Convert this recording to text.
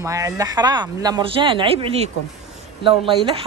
لا حرام لا مرجان، عيب عليكم. لا والله الا.